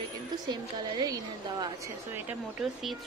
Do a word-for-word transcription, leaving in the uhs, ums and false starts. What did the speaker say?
কিন্তু সেম কালারের ইনার দেওয়া আছে। সো এটা মোটেও সি।